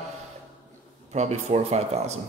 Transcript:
Probably 4,000 or 5,000.